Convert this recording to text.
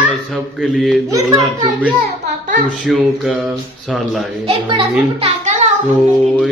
सबके लिए 2024 खुशियों का साल लाए। आमीन। तो।